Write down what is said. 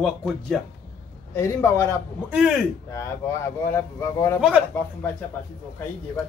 Wakojja. Eri mbawarabu. Abawarabu bafumba chapati zokka, Idi eba.